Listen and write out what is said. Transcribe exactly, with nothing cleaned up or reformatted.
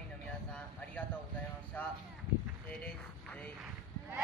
員の皆さん、ありがとうございました。整列。礼。